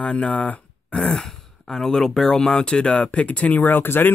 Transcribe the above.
On a little barrel mounted Picatinny rail, because I didn't